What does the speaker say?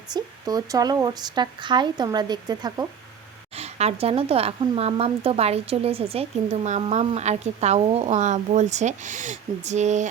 তো চলো ওটসটা খাই, তোমরা দেখতে থাকো। আর জানো তো এখন মাম্মাম তো বাড়ি চলে এসেছে, কিন্তু মাম্মাম আর কি তাও বলছে যে।